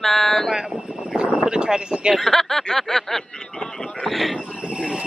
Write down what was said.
Man. Right, I'm gonna try this again.